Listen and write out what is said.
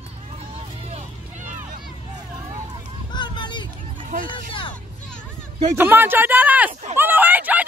Come on, Joe Dallas! All the way, Joe.